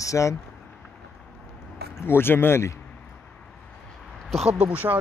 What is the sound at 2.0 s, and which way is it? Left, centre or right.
Speech, left.